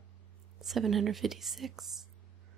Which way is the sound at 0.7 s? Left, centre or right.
Right.